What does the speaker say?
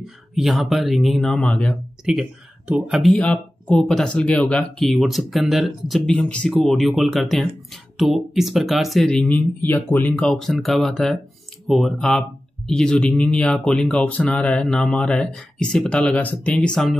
यहाँ पर रिंगिंग नाम आ गया, ठीक है। तो अभी आपको पता चल गया होगा कि व्हाट्सएप के अंदर जब भी हम किसी को ऑडियो कॉल करते हैं तो इस प्रकार से रिंगिंग या कॉलिंग का ऑप्शन कब आता है, और आप ये जो रिंगिंग या कॉलिंग का ऑप्शन आ रहा है, नाम आ रहा है, इससे पता लगा सकते हैं कि सामने।